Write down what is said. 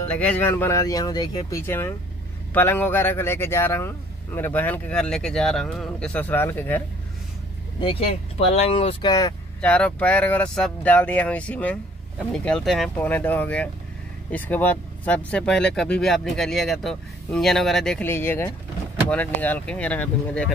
Luggage van बना दिया हूँ। देखिए पीछे में पलंग वगैरह को लेके जा रहा हूँ, मेरे बहन के घर लेके जा रहा हूँ, उनके ससुराल के घर। देखिए पलंग उसका चारों पैर वगैरह सब डाल दिया हूँ इसी में। अब निकलते हैं, 1:45 हो गया। इसके बाद सबसे पहले कभी भी आप निकलिएगा तो इंजन वगैरह देख लीजिएगा, बोनेट निकाल के। ये रहा अभी मैं देख।